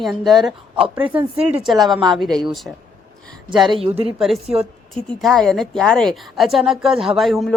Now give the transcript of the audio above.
અંદર operation shield ચલાવવામાં આવી રહ્યું છે. જ્યારે યુદ્ધની પરિસ્થિતિ થાય અને ત્યારે અચાનક જ હવાઈ હુમલો.